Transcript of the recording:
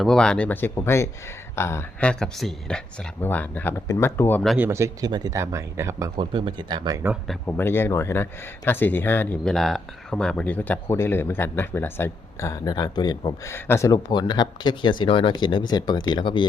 เมื่อวานนี้มาเช็คผมให้5กับ4นะสลับเมื่อวานนะครับเป็นมัดรวมนะที่มาเช็คที่มาติดตามใหม่นะครับบางคนเพิ่งมาติดตามใหม่เนาะนะผมไม่ได้แยกหน่อยให้นะ5 4 4 5นี่เวลาเข้ามาบางทีก็จับคู่ได้เลยเหมือนกันนะเวลาใส่ แนวทางตัวเด่นผมสรุปผลนะครับเทียบเคียงสีน้อยน้อยเขียนในพิเศษปกติแล้วก็